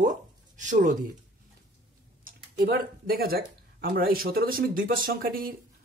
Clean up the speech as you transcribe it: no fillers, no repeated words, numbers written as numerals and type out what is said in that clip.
16 দিয়ে। এবার দেখা যাক আমরা এই 17.25 সংখ্যাটির।